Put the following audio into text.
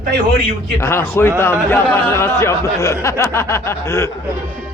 Та й горілки. А хуй там, я перший раз йобну.